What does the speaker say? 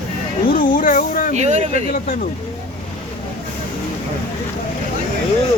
ఊరు ఊరే ఊరే. ఏ ఊరు మీది? వెళ్తాను.